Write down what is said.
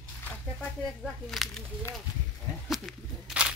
Acho que é pra tirar esses aqui muito de ó. É?